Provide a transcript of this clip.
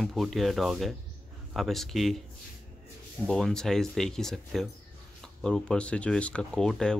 Bhutia dog है। आप इसकी बोन साइज़ देख ही सकते हो और ऊपर से जो इसका कोट है।